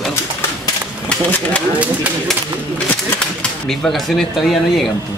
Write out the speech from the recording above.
Mis vacaciones todavía no llegan.